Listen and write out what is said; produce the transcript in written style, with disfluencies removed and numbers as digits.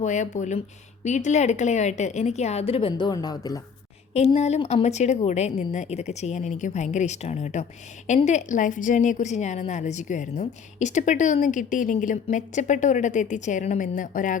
പോയാൽ പോലും വീട്ടിലെ അടുക്കളയുമായിട്ട് എനിക്ക് യാതൊരു ബന്ധവും ഉണ്ടാവത്തില്ല. എന്നാലും അമ്മച്ചിയുടെ കൂടെ നിന്ന് ഇതൊക്കെ ചെയ്യാൻ എനിക്ക് ഭയങ്കര ഇഷ്ടമാണ് കേട്ടോ. എന്റെ ലൈഫ് ജേർണിയെക്കുറിച്ച് ഞാനൊന്ന് ആലോചിക്കുമായിരുന്നു. ഇഷ്ടപ്പെട്ടതൊന്നും കിട്ടിയില്ലെങ്കിലും മെച്ചപ്പെട്ട ഒരിടത്ത് എത്തിച്ചേരണമെന്ന്.